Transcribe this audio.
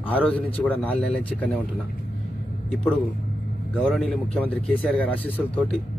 ఆ రోజు నుంచి కూడా 4 నెలల నుంచి ఇక్కడనే ఉంటున్నా. ఇప్పుడు గౌరవనీయులు ముఖ్యమంత్రి కేసీఆర్ గారి ఆశీస్సులతోటి